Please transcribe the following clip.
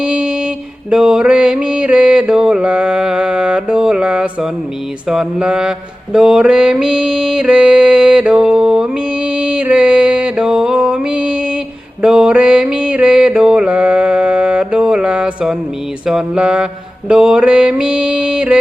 โดเรมีเรโดลาโดลาซอนมีซอนลาโดเรมีเรโดมีเรโดมีโดเรมีเรโดลาโดลาซอนมีซอนลาโดเรมีเร